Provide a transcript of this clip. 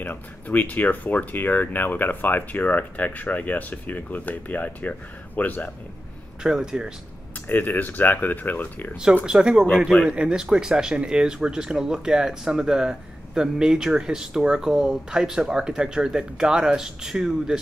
Three-tier, four-tier, now we've got a five-tier architecture, I guess, if you include the API tier. What does that mean? Trail of Tears. It is exactly the Trail of Tears. So I think what we're going to do in this quick session is we're just going to look at some of the major historical types of architecture that got us to this.